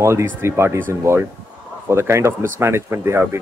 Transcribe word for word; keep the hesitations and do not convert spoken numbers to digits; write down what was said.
All these three parties involved for the kind of mismanagement they have been.